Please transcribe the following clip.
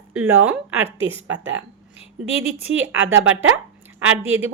Long আর তেজপাতা। দিয়ে দিচ্ছি আদা বাটা আর দিয়ে দেব।